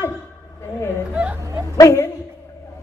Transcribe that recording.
ไม่เห็น ไม่เห็น